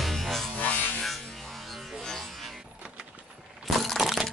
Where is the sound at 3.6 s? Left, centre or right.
Centre.